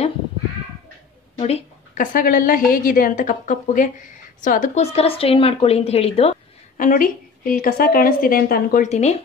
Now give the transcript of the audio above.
ನೋಡಿ ಕಸಗಳೆಲ್ಲ ಹೇಗಿದೆ ಅಂತ ಕಪ್ಪು ಕಪ್ಪುಗೆ. ಸೊ ಅದಕ್ಕೋಸ್ಕರ ಸ್ಟ್ರೈನ್ ಮಾಡ್ಕೊಳ್ಳಿ ಅಂತ ಹೇಳಿದ್ದು. ನೋಡಿ ಇಲ್ಲಿ ಕಸ ಕಾಣಿಸ್ತಿದೆ ಅಂತ ಅಂದ್ಕೊಳ್ತೀನಿ.